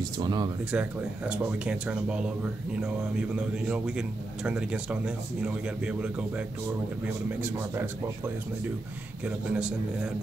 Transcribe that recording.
To another. Exactly. That's why we can't turn the ball over. Even though, we can turn that against on them. We got to be able to go back door. We got to be able to make smart basketball plays when they do get up in us and that.